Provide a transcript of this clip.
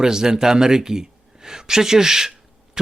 Prezydenta Ameryki. Przecież